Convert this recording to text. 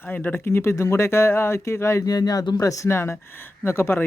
അതിന്റെ ഇടയ്ക്ക് ഇനിയിപ്പോൾ ഇതും കൂടെയൊക്കെ ആക്കി കഴിഞ്ഞ് കഴിഞ്ഞാൽ അതും പ്രശ്നമാണ് എന്നൊക്കെ പറയും.